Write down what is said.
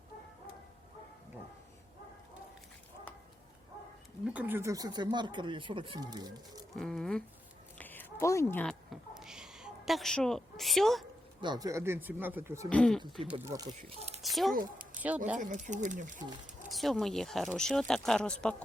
Да. Ну, коротше, це все це маркер і 47 гривень. Понятно. Так що все, Да, це 1, 17, 18, це типа 2 по 6. Все, да. Оце на сьогодні все. Все, мої хороші. Отака розпаковка.